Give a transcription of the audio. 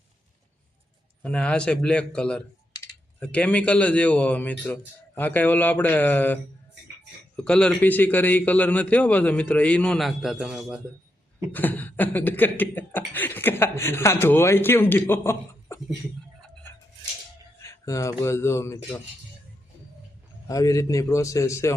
અને આ છે black colour, chemical જ એવું આવે મિત્રો. આ કાંઈ ઓલો આપણે કલર પીસી કરે એ કલર નથી હો પાછો મિત્રો, એ નો નાખતા તમે પાછા. આ ધોવાઈ કેમ ગયો? હા બસ જો મિત્રો, આવી રીતની પ્રોસેસ છે.